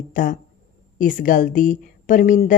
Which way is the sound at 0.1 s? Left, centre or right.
Left.